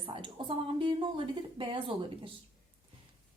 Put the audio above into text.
Sadece. O zaman bir ne olabilir? Beyaz olabilir.